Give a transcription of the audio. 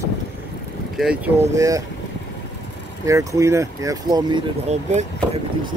Okay, it's all there. Air cleaner, airflow meter, the whole bit. Everything's